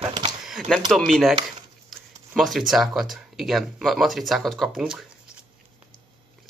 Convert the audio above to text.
Nem tudom, minek. Matricákat. Igen, matricákat kapunk.